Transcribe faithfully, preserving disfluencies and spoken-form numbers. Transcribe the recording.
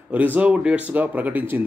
Reserve డేట్స్గా ప్రకటించింది.